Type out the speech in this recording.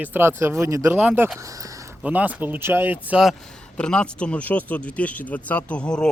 Реєстрація в Нідерландах у нас виходить 13.06.2020 року.